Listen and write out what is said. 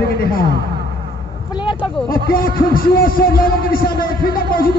Player कर और क्या खूबसूरत शॉट लॉन्ग की दिशा में, फील्डर मौजूद।